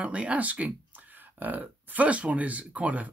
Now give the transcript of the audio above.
Asking. First one is quite a